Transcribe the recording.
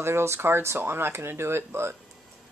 Those cards, so I'm not going to do it, but.